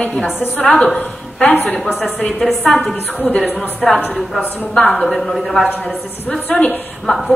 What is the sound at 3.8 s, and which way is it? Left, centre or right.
A woman's voice, centre.